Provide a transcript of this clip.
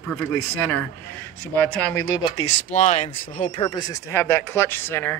Perfectly center. So by the time we lube up these splines, the whole purpose is to have that clutch center.